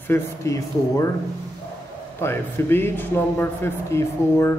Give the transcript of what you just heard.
54. طيب، في page number 54.